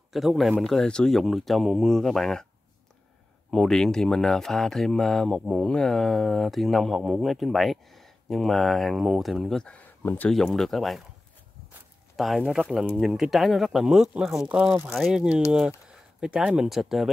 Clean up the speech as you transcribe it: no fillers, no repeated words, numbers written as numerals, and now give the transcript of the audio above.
Cái thuốc này mình có thể sử dụng được cho mùa mưa các bạn à. Mùa điện thì mình pha thêm một muỗng Thiên Nông hoặc muỗng F97. Nhưng mà hàng mùa thì mình sử dụng được các bạn. Tay nó rất là, nhìn cái trái nó rất là mướt, nó không có phải như cái trái mình xịt.